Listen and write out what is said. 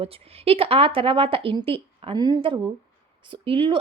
ఇక ఆ తర్వాత ఇంటి అందరూ ఇల్లు.